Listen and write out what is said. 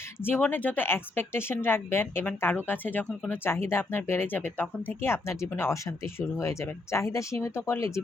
জীবনে যত এক্সপেকটেশন রাখবেন এবং কারো কাছে যখন কোনো চাহিদা আপনার বেড়ে যাবে, তখন থেকেই আপনার জীবনে অশান্তি শুরু হয়ে যাবে। চাহিদা সীমিত করলে।